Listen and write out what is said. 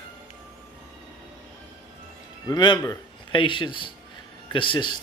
Remember, patience, consistency.